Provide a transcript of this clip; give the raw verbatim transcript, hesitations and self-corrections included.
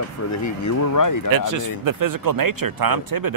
For the Heat, you were right. I It's just mean, the physical nature. Tom Thibodeau.